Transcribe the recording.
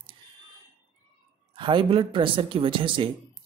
High blood pressure की वजह से।